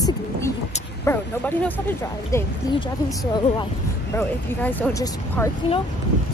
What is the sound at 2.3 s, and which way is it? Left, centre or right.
Speech, centre.